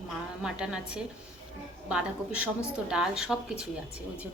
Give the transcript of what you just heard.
Mutton আছে, বাঁধাকপির সমস্ত ডাল সব কিছুই আছে, ওই জন্য।